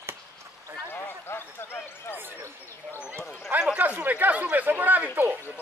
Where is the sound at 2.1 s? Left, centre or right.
Right.